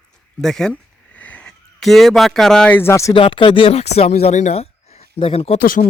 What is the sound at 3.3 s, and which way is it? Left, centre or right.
Speech, left.